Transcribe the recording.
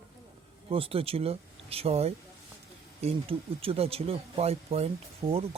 প্রস্থ ছিল 6 ইন্টু উচ্চতা ছিল 5.4।